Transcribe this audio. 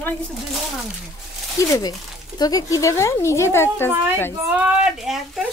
কিছু দেবো না। কি দেবে তোকে? কি দেবে? নিজে তো একটা গড, এত।